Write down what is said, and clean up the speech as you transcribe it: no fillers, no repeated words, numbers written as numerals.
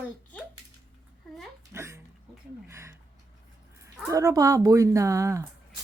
있지? 하나? 열어봐, 뭐 있나.